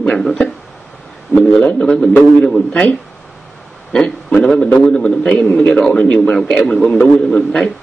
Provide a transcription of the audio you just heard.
Màu nó thích. Mình người lớn đâu phải mình đuôi đâu mình thấy. Mình đâu phải mình đuôi đâu mình không thấy cái rổ nó nhiều màu kẹo, mình đuôi đâu mình không thấy.